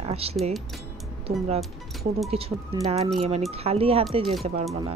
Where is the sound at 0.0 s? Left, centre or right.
Right.